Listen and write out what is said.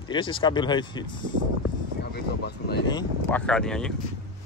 Tira esses cabelos aí, filho. Cabelo tá passando aí, né? Pachadinho aí.